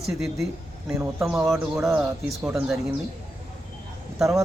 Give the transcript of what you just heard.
తీర్చిదిద్ది నేను ఉత్తమ అవార్డు కూడా తీసుకోవడం జరిగింది. తర్వాత.